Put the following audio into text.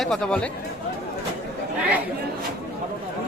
কত বলে?